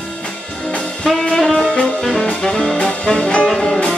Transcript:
(no speech)